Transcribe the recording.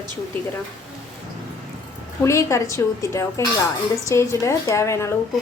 கரைச்சி ஊற்றிக்கிறேன். புளியை கரைச்சி ஊற்றிட்டேன். ஓகேங்களா? இந்த ஸ்டேஜில் தேவையான அளவு உப்பு.